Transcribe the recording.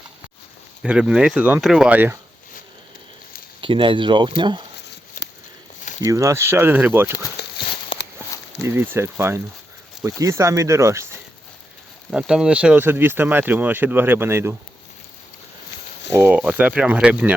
Грибний сезон триває. Кінець жовтня. І у нас ще один грибочок. Дивіться, як файно. По тій самій дорожці. Нам там лишилося 200 метрів, може, ще два гриби знайду. О, оце прям грибня.